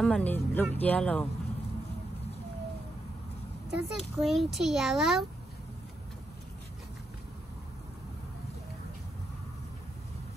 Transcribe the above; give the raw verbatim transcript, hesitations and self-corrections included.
Lemon look yellow. Does it green to yellow?